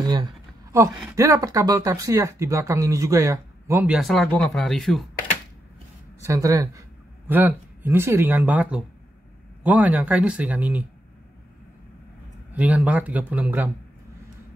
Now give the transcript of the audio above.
Oh, dia dapat kabel Type-C ya di belakang ini juga ya. Gue biasalah, gue nggak pernah review senternya. Misalnya, ini sih ringan banget loh. Gue nggak nyangka ini seringan ini. Ringan banget, 36 gram.